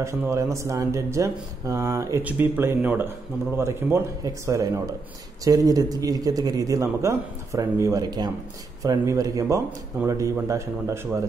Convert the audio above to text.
എന്ന് പറയുന്ന slant edge HB പ്ലെയിനോട് നമ്മളിവിടെ വരയ്ക്കുമ്പോൾ XY ലൈനോട് ചേരിഞ്ഞിരിക്കത്തക്ക രീതിയിൽ നമുക്ക് ഫ്രണ്ട് വ്യൂ വരയ്ക്കാം. ഫ്രണ്ട് വ്യൂ വരയ്ക്കുമ്പോൾ നമ്മൾ D1 dash N1 dash.